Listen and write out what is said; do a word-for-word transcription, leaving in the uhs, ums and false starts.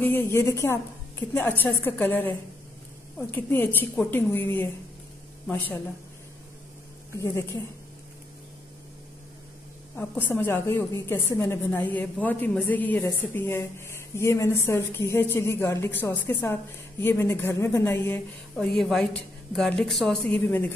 ये, ये देखिए आप कितने अच्छा इसका कलर है और कितनी अच्छी कोटिंग हुई हुई है माशाल्लाह। ये देखें, आपको समझ आ गई होगी कैसे मैंने बनाई है। बहुत ही मज़े की ये रेसिपी है। ये मैंने सर्व की है chilli garlic sauce के साथ, ये मैंने घर में बनाई है। और ये white garlic sauce ये भी मैंने।